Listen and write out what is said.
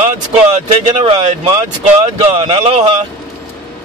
Mod Squad taking a ride. Mod Squad gone. Aloha.